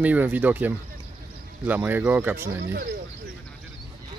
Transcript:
Miłym widokiem dla mojego oka przynajmniej.